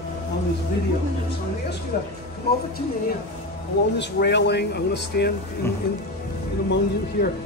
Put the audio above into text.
On this video. So I'm going to ask you to come over to me along this railing. I'm going to stand in among you here.